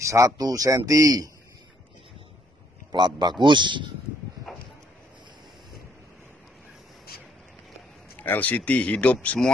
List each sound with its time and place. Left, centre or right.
0.0 s speech: right
2.9 s a man's voice: right
8.2 s speech: centre